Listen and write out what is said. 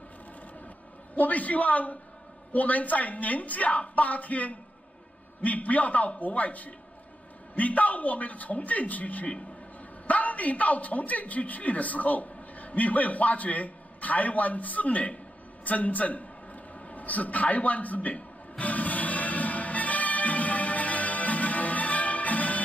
我们希望我们在年假8天，你不要到国外去，你到我们的重建区去。当你到重建区去的时候，你会发觉台湾之美，真正是台湾之美。